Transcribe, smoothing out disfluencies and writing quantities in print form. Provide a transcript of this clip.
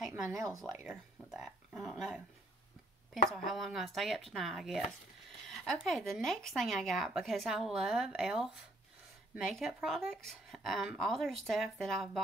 Paint my nails later with that. I don't know. Depends on how long I stay up tonight, I guess. Okay, the next thing I got, because I love e.l.f. makeup products, all their stuff that I've bought.